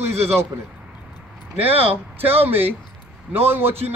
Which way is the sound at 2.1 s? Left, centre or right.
Right.